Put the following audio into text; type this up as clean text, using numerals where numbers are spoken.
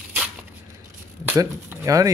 Is it? I only